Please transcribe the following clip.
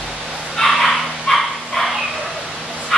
(no speech)